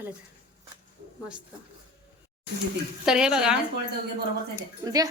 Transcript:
मस्त. तर हे बघा. दोघे बरोबरच आहे. द्या.